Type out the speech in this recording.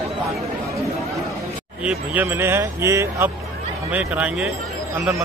ये भैया मिले हैं, ये अब हमें कराएंगे अंदर।